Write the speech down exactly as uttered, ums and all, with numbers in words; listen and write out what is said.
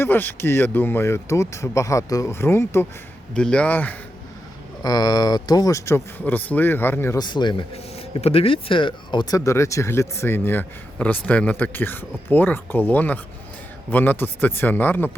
Важкі, я думаю, тут багато ґрунту для е, того, щоб росли гарні рослини. І подивіться, оце, до речі, гліцинія росте на таких опорах, колонах. Вона тут стаціонарно.